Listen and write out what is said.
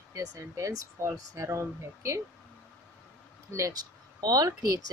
यह sentence false है, wrong है। Okay, next, all creature.